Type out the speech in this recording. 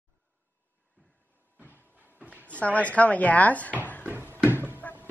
Someone's coming, yes.